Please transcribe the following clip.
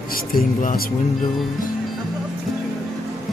Stained glass windows.